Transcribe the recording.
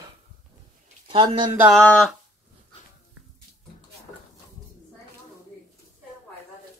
찾는다.